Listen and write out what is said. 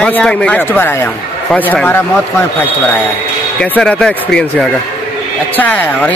First time है? First बार आया हूँ। First time. हमारा मौत को फर्स्ट बार आया है। कैसा रहता है एक्सपीरियंस यहाँ का? अच्छा है। और।